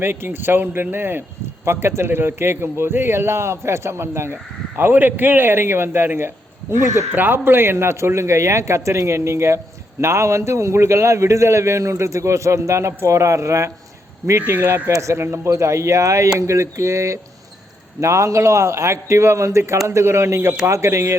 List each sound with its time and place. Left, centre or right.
0.0 s a man's voice: right
14.3 s a man's voice: right
14.9 s a man's voice: right